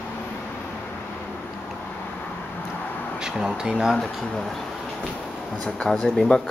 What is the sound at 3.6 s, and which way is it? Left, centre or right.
Speech, centre.